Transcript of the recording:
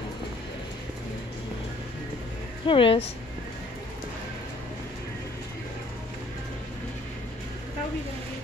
Here it is. That would be a good idea.